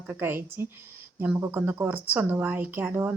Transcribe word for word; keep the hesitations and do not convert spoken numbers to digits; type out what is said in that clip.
ഒക്കെ കഴിച്ച് നമുക്കൊക്കെ ഒന്ന് കുറച്ചൊന്ന് വായിക്കാമല്ലോ.